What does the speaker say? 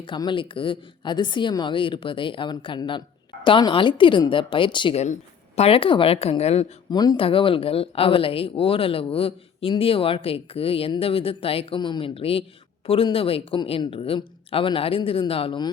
கமலிக்கு அதிசயமாக இருப்பதை அவன் கண்டான். தான் அளித்திருந்த பயிற்சிகள், பழக்க வழக்கங்கள், முன் தகவல்கள் அவளை ஓரளவு இந்திய வாழ்க்கைக்கு எந்தவித தயக்கமுமின்றி பொருந்த வைக்கும் என்று அவன் அறிந்திருந்தாலும்.